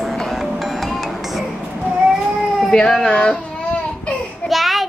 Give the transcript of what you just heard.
Viana.